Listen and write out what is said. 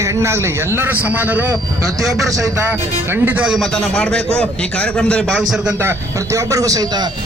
ಹೆಣ್ಣಾಗ್ಲಿ ಎಲ್ಲರೂ ಸಮಾನರು. ಪ್ರತಿಯೊಬ್ಬರು ಸಹಿತ ಖಂಡಿತವಾಗಿ ಮತದಾನ ಮಾಡಬೇಕು. ಈ ಕಾರ್ಯಕ್ರಮದಲ್ಲಿ ಭಾಗವಹಿಸಿರ್ತಕ್ಕಂಥ ಪ್ರತಿಯೊಬ್ಬರಿಗೂ ಸಹಿತ.